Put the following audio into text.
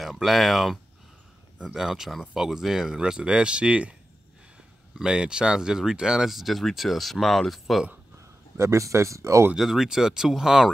Blam. And I'm trying to focus in and the rest of that shit. Man, China just retail. That's just retail small as fuck. That bitch says, oh, just retail 200.